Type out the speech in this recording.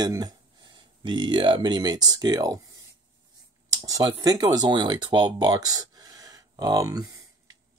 In the Minimate scale. So I think it was only like 12 bucks.